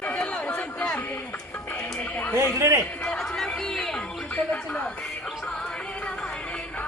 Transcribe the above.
हे इकडे रे.